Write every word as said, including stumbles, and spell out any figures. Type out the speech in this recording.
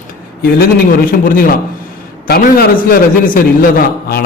இதுலேருந்து நீங்கள் ஒரு விஷயம் புரிஞ்சுக்கலாம். தமிழக அரசுல ரஜினி சார் இல்லை தான். ஆனால்.